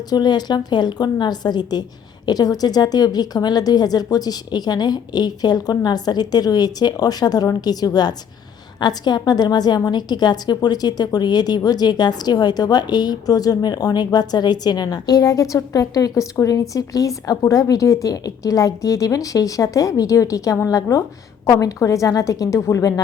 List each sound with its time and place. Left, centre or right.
0.1 s a woman's voice: left
2.2 s a woman's voice: left
8.8 s a woman's voice: left